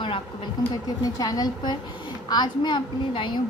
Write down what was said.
और आपको welcome करती हूँ अपने चैनल पर। आज मैं आपके लिए लाई हूँ।